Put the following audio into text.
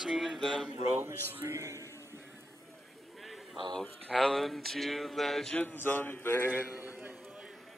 Between them roams free, of Calontir legends unveiled.